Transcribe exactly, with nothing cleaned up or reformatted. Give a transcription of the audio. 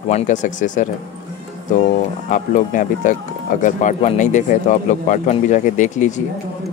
One का successor है। तो आप लोग ने अभी तक अगर पार्ट वन नहीं देखा है तो आप लोग पार्ट वन भी जाके देख लीजिए।